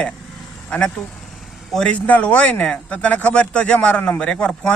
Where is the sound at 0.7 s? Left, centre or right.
Centre.